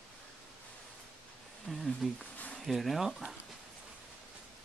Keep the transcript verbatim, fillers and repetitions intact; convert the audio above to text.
And we head out.